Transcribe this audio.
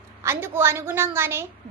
అందుకు అనుగుణంగానే.